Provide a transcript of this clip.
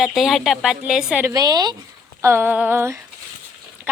आता ह्या टपातले सर्वे.